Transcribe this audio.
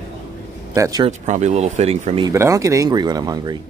That shirt's probably a little fitting for me, but I don't get angry when I'm hungry.